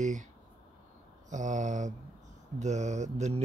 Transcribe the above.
The